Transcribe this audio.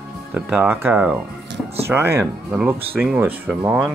The Dark Ale. Australian. It looks English for mine.